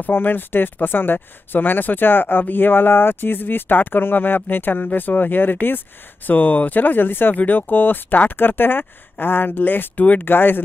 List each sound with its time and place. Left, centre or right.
0.0 s speech: left